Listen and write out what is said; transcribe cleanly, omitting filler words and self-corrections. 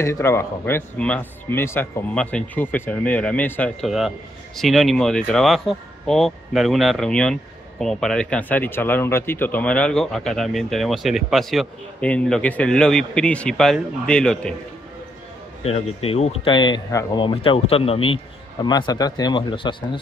De trabajo, ¿ves? Más mesas con más enchufes en el medio de la mesa. Esto da sinónimo de trabajo o de alguna reunión como para descansar y charlar un ratito, tomar algo. Acá también tenemos el espacio en lo que es el lobby principal del hotel. Pero que te gusta, como me está gustando a mí. Más atrás tenemos los ascensores.